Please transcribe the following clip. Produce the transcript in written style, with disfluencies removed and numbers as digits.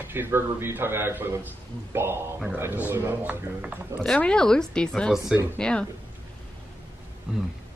Cheeseburger review time actually looks bomb. I totally want one. I mean, it looks decent. Let's see. Yeah.